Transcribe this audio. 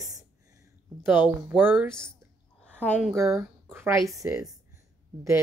The worst hunger crisis that